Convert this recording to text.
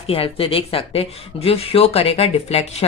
की हेल्प से देख सकते हैं, जो शो करेगा डिफ्लेक्शन।